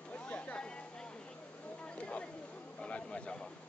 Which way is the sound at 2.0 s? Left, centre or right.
Left.